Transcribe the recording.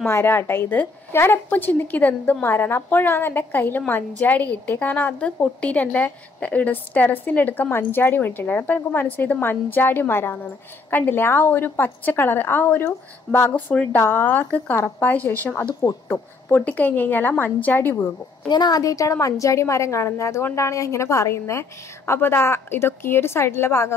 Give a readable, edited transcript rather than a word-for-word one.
മരാട്ടെ ഇത്. ഞാനെപ്പോൾ ചിന്തിക്കും ഇതെന്ത് മരമാണ്. അപ്പോഴാണ് എന്റെ കയ്യിൽ മഞ്ചാടി കിട്ടിയത്. കാരണം അത് പൊട്ടിയിട്ട് എന്റെ ടെറസിന്റെ അടുക്ക മഞ്ചാടി വീണിട്ടുണ്ടായിരുന്നു. അപ്പോൾ എനിക്ക് മനസ്സിലായി ഇത് മഞ്ചാടി മരമാണെന്ന്. കണ്ടില്ലേ, ആ ഒരു പച്ച കളർ, ആ ഒരു ഭാഗം ഫുൾ ഡാർക്ക് കറുപ്പായ ശേഷം അത് പൊട്ടും. പൊട്ടിക്കഴിഞ്ഞ് കഴിഞ്ഞാൽ ആ മഞ്ചാടി വീകും. ഞാൻ ആദ്യമായിട്ടാണ് മഞ്ചാടി മരം കാണുന്നത്, അതുകൊണ്ടാണ് ഞാൻ ഇങ്ങനെ പറയുന്നത്. അപ്പോൾ ഇതൊക്കെ ഈ ഒരു സൈഡിലെ ഭാഗം.